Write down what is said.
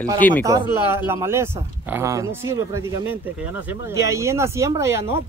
El químico. Matar la maleza, que no sirve prácticamente. Que ya en la siembra ya De ahí en la siembra ya no.